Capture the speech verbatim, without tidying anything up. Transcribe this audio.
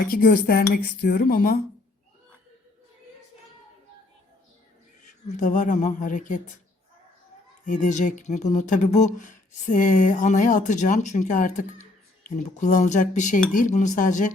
Belki göstermek istiyorum ama şurada var ama hareket edecek mi bunu? Tabii bu e, anaya atacağım çünkü artık hani bu kullanılacak bir şey değil. Bunu sadece.